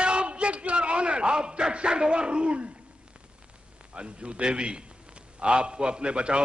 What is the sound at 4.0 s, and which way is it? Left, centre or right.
A man's voice, right.